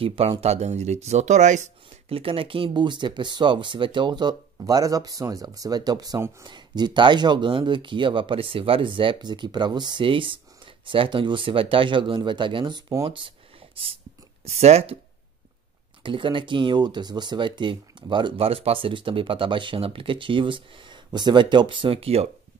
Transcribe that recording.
Para não estar dando direitos autorais. Clicando aqui em Booster, pessoal, você vai ter várias opções, ó. Você vai ter a opção de estar jogando aqui, ó, vai aparecer vários apps aqui para vocês, certo? Onde você vai estar jogando, vai estar ganhando os pontos, certo? Clicando aqui em outras, você vai ter vários parceiros também para estar baixando aplicativos. Você vai ter a opção aqui, ó,